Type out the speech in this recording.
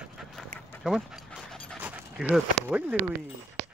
Come on. Good boy, Louie.